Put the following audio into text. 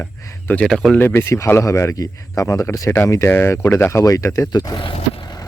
তো যেটা করলে বেশি ভালো হবে আর কি। তো আপনাদের কাছে সেটা আমি করে দেখাবো এইটাতে। তো।